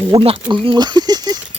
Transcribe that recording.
หหนักอึ้งเลย